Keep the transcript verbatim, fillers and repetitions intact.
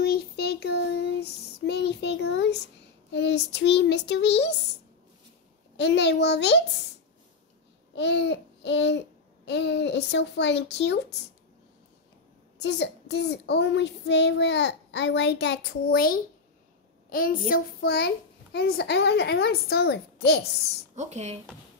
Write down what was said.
Figures, mini figures, and there's three mysteries, and I love it. And and and it's so fun and cute. This this is all my favorite. I like that toy, and it's so fun. And so I want I want to start with this. Okay.